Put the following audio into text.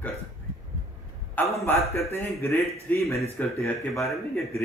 कर सकते हैं। अब हम बात करते हैं ग्रेड 3 मेनिस्कल टेयर के बारे में या ग्रेड